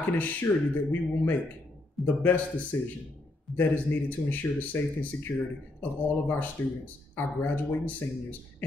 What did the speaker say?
I can assure you that we will make the best decision that is needed to ensure the safety and security of all of our students, our graduating seniors.